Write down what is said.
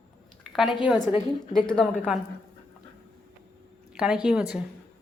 কানে কি হয়েছে দেখি, দেখতে তো আমাকে কান। কানে কি হয়েছে?